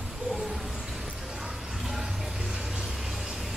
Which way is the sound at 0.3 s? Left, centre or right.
Centre.